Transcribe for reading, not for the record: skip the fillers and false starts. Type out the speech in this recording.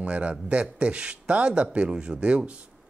Era detestada pelos judeus.